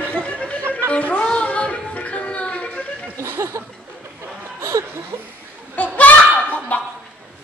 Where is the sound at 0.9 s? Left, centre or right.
Left.